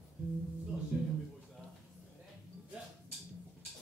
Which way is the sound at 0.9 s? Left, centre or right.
Centre.